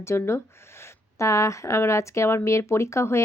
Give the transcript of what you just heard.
জন্য। তা আমরা আজকে আমার মেয়ের পরীক্ষা হয়ে।